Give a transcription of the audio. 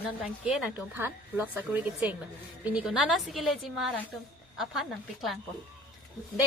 Non abangke nangtum aphan vlog sakori kecheng lo. Pini konat si keleji ma nangtum aphan nangpaklangpo. De.